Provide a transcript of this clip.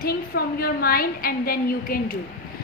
Think from your mind and then you can do.